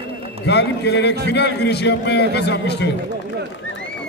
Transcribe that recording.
Galip gelerek final güreşi yapmaya kazanmıştır.